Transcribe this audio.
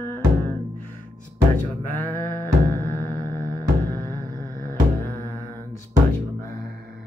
Spatula Man, Spatula Man.